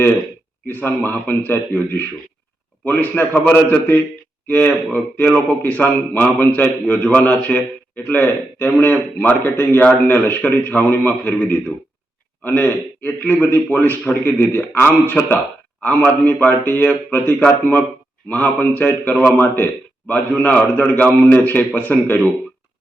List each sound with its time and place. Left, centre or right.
0.7 s a man's voice: left
12.5 s speech: left